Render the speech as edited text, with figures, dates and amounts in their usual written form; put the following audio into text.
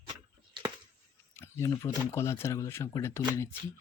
এই জন্য প্রথম কলার চারাগুলো সব কটা তুলে নিচ্ছি।